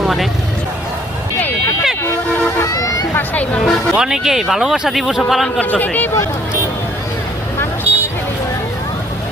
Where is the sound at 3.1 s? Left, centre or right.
Left.